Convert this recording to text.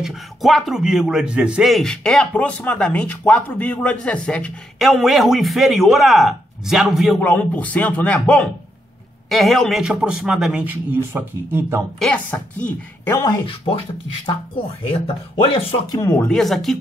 4,16 é aproximadamente 4,17. É um erro inferior a 0,1%, né? Bom, é realmente aproximadamente isso aqui. Então, essa aqui é uma resposta que está correta. Olha só que moleza, que